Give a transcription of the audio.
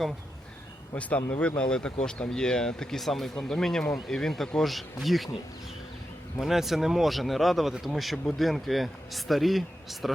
Ось там не видно, але також там є такий самий кондомініум, і він також їхній. Мене це не може не радувати, тому що будинки старі, страшні.